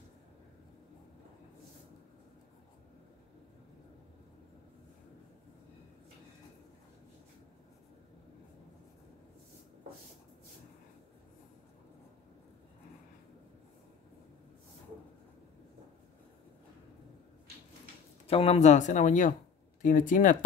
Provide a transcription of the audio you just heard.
Trong 5 giờ sẽ là bao nhiêu? Thì là chính là.